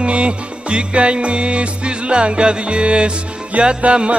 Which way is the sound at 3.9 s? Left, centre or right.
Right.